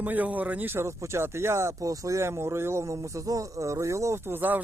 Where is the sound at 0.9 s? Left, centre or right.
Right.